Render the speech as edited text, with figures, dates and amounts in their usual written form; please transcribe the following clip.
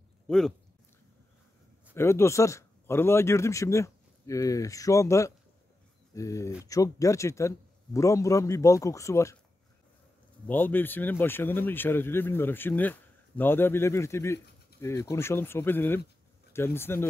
Buyurun. Evet dostlar, arılığa girdim şimdi. Şu anda çok gerçekten buram buram bir bal kokusu var. Bal mevsiminin başladığını mı işaret ediyor bilmiyorum. Şimdi Nadi abiyle birlikte bir konuşalım, sohbet edelim. Kendisinden de